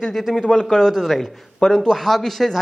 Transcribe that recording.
तिथे मी तुम्हाला कळवतच राहील. परंतु हा विषय.